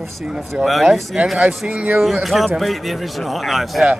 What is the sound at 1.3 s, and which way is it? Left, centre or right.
Speech, centre.